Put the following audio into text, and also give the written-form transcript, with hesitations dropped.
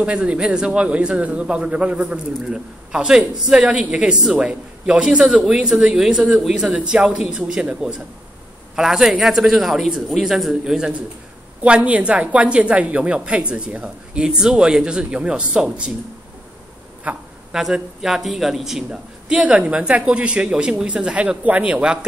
配子体、配子生活、有性生殖、生殖。好，所以世代交替也可以视为有性生殖、无性生殖、有性生殖、无性生殖交替出现的过程。好啦，所以你看这边就是好例子，无性生殖、有性生殖，关键在于有没有配子结合。以植物而言，就是有没有受精。好，那这要第一个厘清的。第二个，你们在过去学有性无性生殖，还有一个观念，我要跟。